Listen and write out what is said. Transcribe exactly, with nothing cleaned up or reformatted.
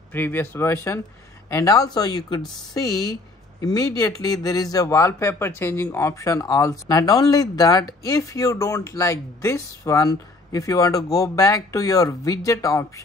previous version. And also you could see immediately there is a wallpaper changing option also. Not only that, if you don't like this one, if you want to go back to your widget option,